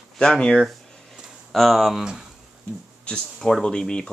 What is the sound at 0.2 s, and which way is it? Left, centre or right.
Speech, centre.